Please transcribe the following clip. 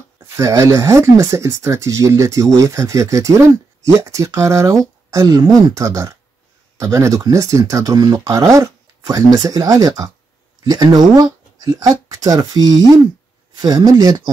فعلى هذه المسائل الاستراتيجية التي هو يفهم فيها كثيرا يأتي قراره المنتظر. طبعا هذوك الناس ينتظروا منه قرار في واحد المسائل عالقة، لأنه هو الأكثر فيهم فهما لهذه.